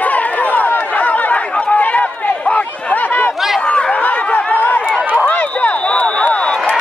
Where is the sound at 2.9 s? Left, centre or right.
Left.